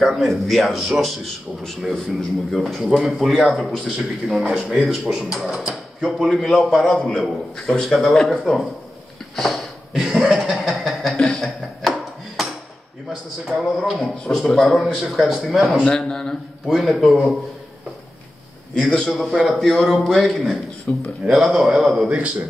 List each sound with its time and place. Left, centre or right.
0.0 s speech: centre
6.9 s a man's voice: centre
9.3 s a sound: centre
10.0 s chuckle: centre
10.6 s a sound: centre
13.5 s speech: centre
15.8 s a man's voice: centre
18.8 s speech: centre
20.9 s speech: centre
21.3 s speech: centre